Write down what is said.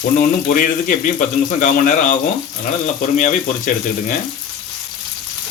ஒன்று ஒன்றும் பொரியறதுக்கு எப்படியும் 10 நிமிஷம் 1/4 மணி நேரம் ஆகும். அதனால் நல்லா பொறுமையாகவே பொரித்து எடுத்துக்கிடுங்க.